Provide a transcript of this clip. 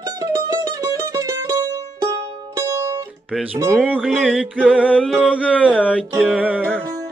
Πες μου γλυκά λογάκια.